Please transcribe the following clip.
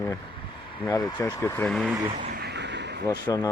W miarę ciężkie treningi, zwłaszcza na